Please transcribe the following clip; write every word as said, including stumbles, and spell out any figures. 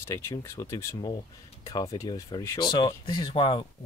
Stay tuned because we'll do some more car videos very shortly. So this is why.